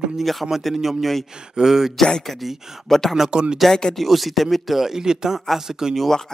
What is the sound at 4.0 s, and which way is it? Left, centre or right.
Speech, centre.